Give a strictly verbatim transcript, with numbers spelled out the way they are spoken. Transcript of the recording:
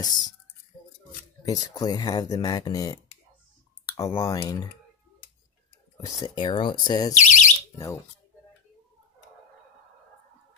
Basically have the magnet align with the arrow, it says. No.